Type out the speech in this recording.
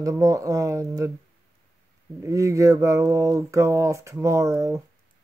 The Yu-Gi-Oh! Battle will go off tomorrow.